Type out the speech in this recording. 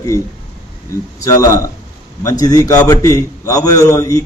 చాలా మంచిది. కాబట్టి రాబోయే ఈ